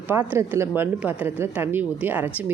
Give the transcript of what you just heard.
பாத்திரத்தில், மண் பாத்திரத்தில் தண்ணி ஊற்றி அரைச்சி.